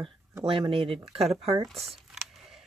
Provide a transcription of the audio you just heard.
Laminated cut-aparts.